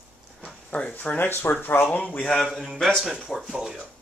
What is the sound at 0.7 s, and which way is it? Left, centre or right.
Speech, left.